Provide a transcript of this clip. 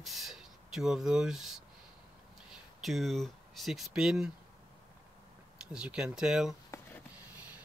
Two of those, 2 6 pin, as you can tell.